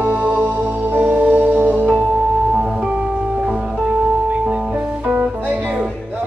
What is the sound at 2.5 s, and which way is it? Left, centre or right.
Music, centre.